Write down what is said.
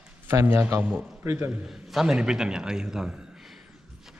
Fan များကောင်းမှု ပရိသတ်များ စားမယ်နေပရိသတ်များအေးဟုတ်တာ။